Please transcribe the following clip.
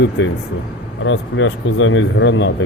Дитинства. Раз пляшку замість гранати.